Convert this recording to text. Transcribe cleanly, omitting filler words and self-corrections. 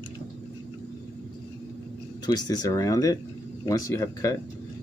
Twist this around it once you have cut.